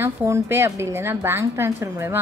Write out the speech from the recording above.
PhonePe அப்படி இல்லைன்னா bank transfer மூலயமா.